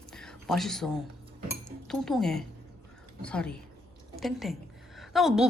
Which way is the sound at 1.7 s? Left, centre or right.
Centre.